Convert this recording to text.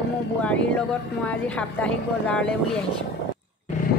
মোৰ বোৱাৰীৰ লগত মই আজি সাপ্তাহিক বজাৰলৈ বুলি আহিছোঁ।